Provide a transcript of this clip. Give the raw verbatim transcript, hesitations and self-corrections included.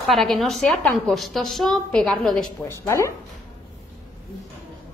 Para que no sea tan costoso pegarlo después, ¿vale?